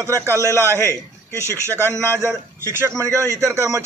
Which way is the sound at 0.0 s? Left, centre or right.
Right.